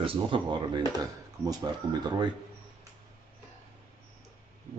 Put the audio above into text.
Is nog 'n ware lengte. Kom ons merk hom met rooi.